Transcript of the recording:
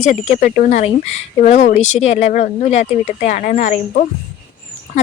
ചതിക്കപ്പെട്ടു എന്നറിയും. ഇവൾ കോടീശ്വരി അല്ല, ഇവളൊന്നുമില്ലാത്ത വീട്ടിലത്തെയാണ് എന്നറിയുമ്പോൾ.